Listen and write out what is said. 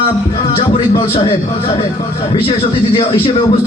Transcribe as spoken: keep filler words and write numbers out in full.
জাফর ইকবাল সাহেব। বিশেষ অতিথি হিসেবে উপস্থিত।